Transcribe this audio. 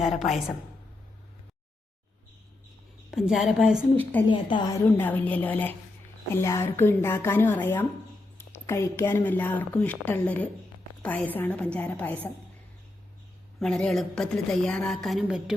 പായസം. പഞ്ചാര പായസം ഇഷ്ടമില്ലാത്ത ആരും ഉണ്ടാവില്ലല്ലോ അല്ലേ? എല്ലാവർക്കും ഉണ്ടാക്കാനും അറിയാം, കഴിക്കാനും എല്ലാവർക്കും ഇഷ്ടമുള്ളൊരു പായസമാണ് പഞ്ചാര പായസം. വളരെ എളുപ്പത്തിൽ തയ്യാറാക്കാനും പറ്റും.